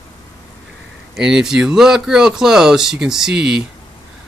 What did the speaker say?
And if you look real close, you can see